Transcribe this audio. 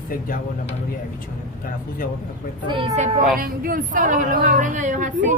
Ya la mayoría de bichos, cara sucia, vos te. Sí, se ponen de un solo, se los abren ellos así.